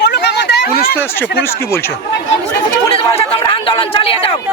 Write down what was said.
বলুক আমাদের। পুলিশ তো এসছে, পুলিশ কি বলছে? পুলিশ বলছে তোমরা আন্দোলন চালিয়ে যাও।